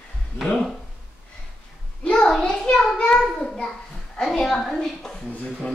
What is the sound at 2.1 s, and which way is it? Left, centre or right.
Child singing, centre.